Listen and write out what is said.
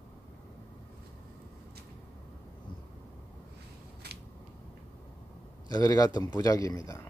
에그리가tum 부작입니다.